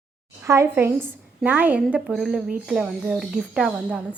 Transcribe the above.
Hi friends, நான் எந்த பொருள் வீட்டில் வந்து ஒரு கிஃப்டாக வந்தாலும்.